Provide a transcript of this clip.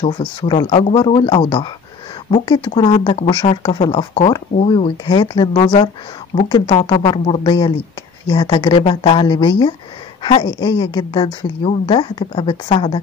تشوف الصورة الأكبر والأوضح. ممكن تكون عندك مشاركة في الأفكار ووجهات للنظر ممكن تعتبر مرضية ليك، فيها تجربة تعليمية حقيقية جدا في اليوم ده هتبقى بتساعدك.